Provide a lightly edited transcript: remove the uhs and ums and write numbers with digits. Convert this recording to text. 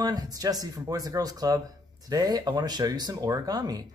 It's Jesse from Boys and Girls Club. Today I want to show you some origami.